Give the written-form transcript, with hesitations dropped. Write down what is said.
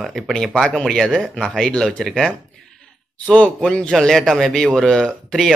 இப்போ நீங்கள் பார்க்க முடியாது, நான் ஹைடில் வச்சுருக்கேன். ஸோ கொஞ்சம் லேட்டாக மேபி ஒரு 3